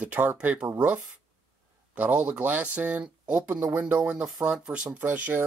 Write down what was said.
The Tarpaper roof, got all the glass in, opened the window in the front for some fresh air.